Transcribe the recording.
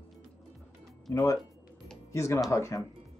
You know what? He's gonna hug him.